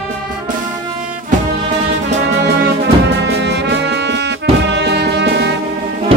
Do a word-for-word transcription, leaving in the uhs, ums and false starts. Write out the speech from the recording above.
(no speech)